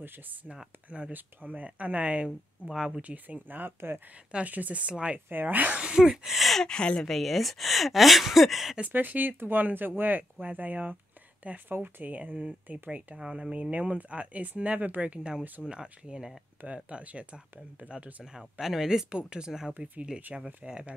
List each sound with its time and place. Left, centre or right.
0.0 s speech: right
0.8 s speech: right
4.5 s speech: right
5.3 s speech: right
5.8 s speech: centre
6.6 s a woman's voice: centre
7.0 s speech: centre
8.8 s speech: right
13.1 s speech: centre
15.6 s speech: centre
18.4 s speech: centre; by 20.9 s right